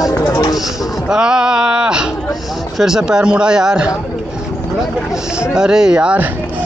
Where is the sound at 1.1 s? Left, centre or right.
Centre.